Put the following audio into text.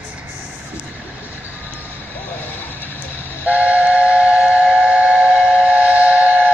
(no speech)